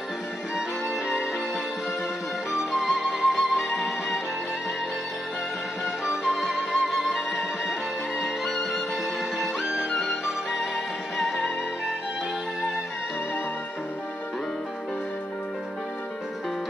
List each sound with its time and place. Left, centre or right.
0.6 s music: centre
2.5 s music: centre
6.0 s music: centre